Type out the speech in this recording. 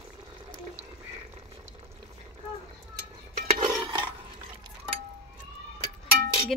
Sige.